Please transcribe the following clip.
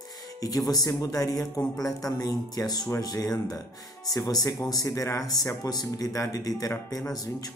E que você mudaria completamente a sua agenda se você considerasse a possibilidade de ter apenas 24